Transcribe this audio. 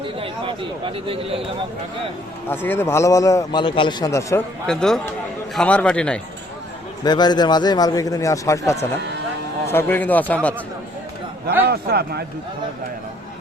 আজকে কিন্তু ভালো ভালো মালের কালেকশন দর্শক, কিন্তু খামার বাটি নাই। ব্যাপারীদের মাঝে এই মালগুলো কিন্তু নেওয়ার সাহস পাচ্ছে না, সবগুলো কিন্তু অসাম পাচ্ছে।